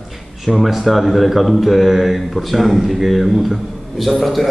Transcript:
Ci sono mai state delle cadute importanti che hai avuto? Mi sono fratturato.